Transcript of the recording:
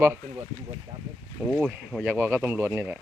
บ่ ตำรวจ ตำรวจจับ โอ้ย อยากว่ากับตำรวจนี่แหละ